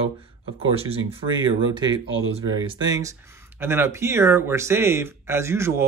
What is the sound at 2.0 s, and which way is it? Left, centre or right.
Speech, right.